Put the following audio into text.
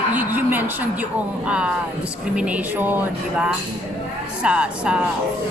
You mentioned yung discrimination, di ba? Sa